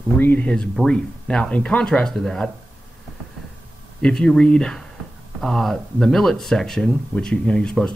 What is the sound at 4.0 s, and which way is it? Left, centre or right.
Speech, centre.